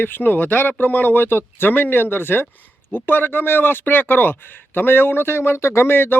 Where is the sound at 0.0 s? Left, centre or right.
Left.